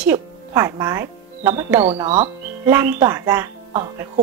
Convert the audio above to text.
Chịu, thoải mái, nó bắt đầu nó lan tỏa ra ở cái khu.